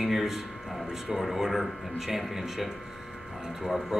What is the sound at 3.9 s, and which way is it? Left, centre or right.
Speech, centre.